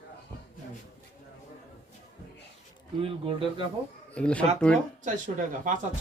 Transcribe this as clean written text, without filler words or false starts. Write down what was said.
Twill গোল্ডের কাপড়। এগুলো সব টুইল। 400 টাকা, 5 হাত।